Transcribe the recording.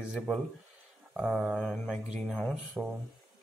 Visible in my greenhouse. So.